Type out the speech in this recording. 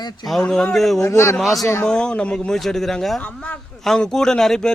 அவங்க வந்து ஒவ்வொரு மாதமும் நமக்கு முயற்சி எடுக்கிறாங்க. அவங்க கூட நிறைய பேர்.